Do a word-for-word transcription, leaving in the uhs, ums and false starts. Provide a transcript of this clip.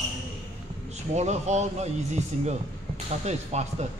Smaller hall, not easy single. Shuttle is faster.